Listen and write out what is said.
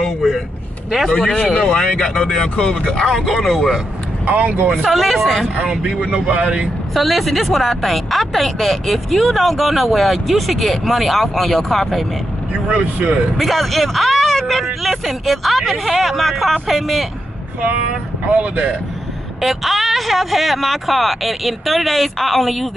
Nowhere. So you That's what it is. should know I ain't got no damn COVID because I don't go nowhere. I don't go in the stores. I don't be with nobody. So listen, this is what I think. I think that if you don't go nowhere, you should get money off on your car payment. You really should. Because if I've been, listen, if I've been had my car payment, car, all of that. If I have had my car and in 30 days I only used